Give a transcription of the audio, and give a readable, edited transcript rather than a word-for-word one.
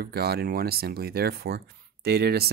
God in one assembly. Therefore they did